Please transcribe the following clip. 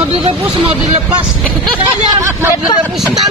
Mau direbus, mau dilepas. Saya mau direbus.